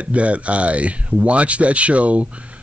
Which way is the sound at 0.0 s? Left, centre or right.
Right.